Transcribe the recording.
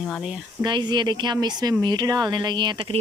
वाले हैं। गाइस ये देखिए हम इसमें मीट डालने लगे हैं। तकरीबन।